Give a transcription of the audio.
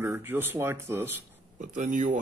Just like this, but then you will